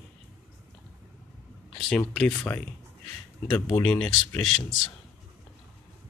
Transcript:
Simplify the Boolean expressions.